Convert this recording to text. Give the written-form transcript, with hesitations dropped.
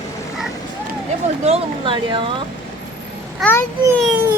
Ne balık oğlum bunlar ya? Hadi.